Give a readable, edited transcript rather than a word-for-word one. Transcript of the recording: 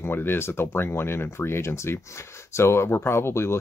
what it is, that they'll bring one in free agency. So we're probably looking